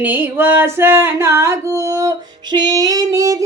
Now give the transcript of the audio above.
ಶ್ರೀನಿವಾಸನಾಗು Srinidhi.